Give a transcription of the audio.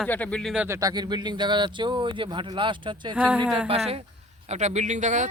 একটা বিল্ডিং দেখা যাচ্ছে, টাকির বিল্ডিং দেখা যাচ্ছে, ওই যে ভাট লাস্ট হচ্ছে চিমনিটার পাশে একটা বিল্ডিং দেখা যাচ্ছে।